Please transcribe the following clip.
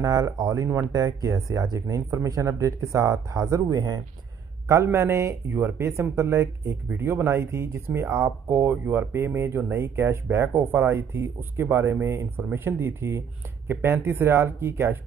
All in one take के ऐसे आज एक नई इन्फॉर्मेशन अपडेट के साथ हाज़िर हुए हैं। कल मैंने यूआरपे से मुतल्लिक एक वीडियो बनाई थी जिसमें आपको यूआरपे में जो नई cash back offer आई थी उसके बारे में इंफॉर्मेशन दी थी कि 35 रियाल की कैश।